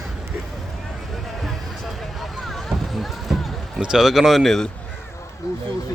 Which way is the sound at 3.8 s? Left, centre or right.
Centre.